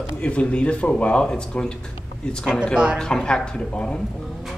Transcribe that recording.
If we leave it for a while, it's going to go compact to the bottom.